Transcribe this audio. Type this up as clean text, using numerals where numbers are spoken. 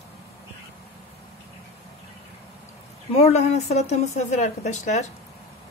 Mor lahana salatamız hazır arkadaşlar.